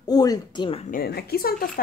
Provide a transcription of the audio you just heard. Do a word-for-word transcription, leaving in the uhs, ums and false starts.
Última. Miren, aquí son tostaditas.